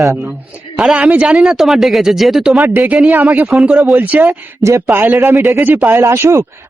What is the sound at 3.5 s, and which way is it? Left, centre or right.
Speech, centre.